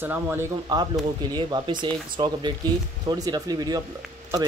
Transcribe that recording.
अस्सलाम वालेकुम। आप लोगों के लिए वापस से एक स्टॉक अपडेट की थोड़ी सी रफली वीडियो।